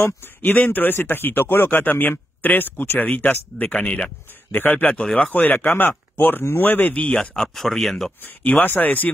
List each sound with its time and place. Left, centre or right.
0.0 s speech: left
4.5 s speech: left
7.4 s speech: centre
8.5 s speech: left